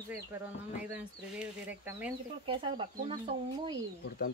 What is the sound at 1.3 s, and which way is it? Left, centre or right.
Speech, centre.